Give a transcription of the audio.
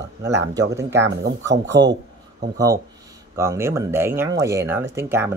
Nó làm cho cái tiếng ca mình cũng không khô, không khô. Còn nếu mình để ngắn qua về nó tiếng ca mình.